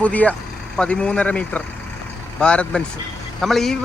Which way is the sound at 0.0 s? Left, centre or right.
Centre.